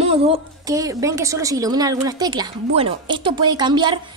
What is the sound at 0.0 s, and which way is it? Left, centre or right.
A woman's voice, centre.